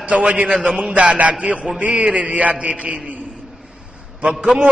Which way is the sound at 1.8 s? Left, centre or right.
Right.